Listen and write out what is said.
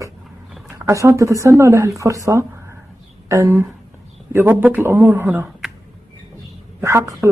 عشان تتسنى له الفرصة أن يضبط الأمور هنا، يحقق.